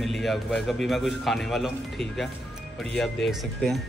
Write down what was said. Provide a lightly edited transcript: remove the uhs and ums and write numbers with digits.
मिली है आपको भाई। अभी मैं कुछ खाने वाला हूँ, ठीक है। और ये आप देख सकते हैं।